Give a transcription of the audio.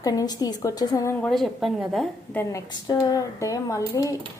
అక్కడి నుంచి తీసుకొచ్చేసానని కూడా చెప్పాను కదా. Then next day మళ్ళీ.